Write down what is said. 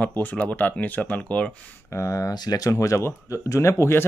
Post ওলাব, তাত নিশ্চয় আপোনালোকৰ চিলেকশ্যন হৈ যাব। যোনে পঢ়ি আছে।